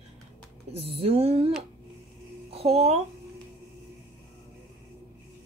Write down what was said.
Zoom call.